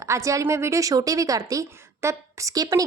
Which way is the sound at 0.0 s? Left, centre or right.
Centre.